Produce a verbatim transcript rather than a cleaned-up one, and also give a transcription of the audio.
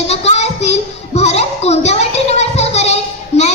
काय असतील? भारत कोणत्या वाटेने वाटचाल करेल? न्याय.